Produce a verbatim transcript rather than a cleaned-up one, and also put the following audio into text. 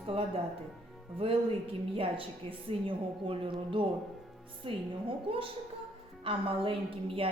Складати великі м'ячики синього кольору до синього кошика, а маленькі м'ячики.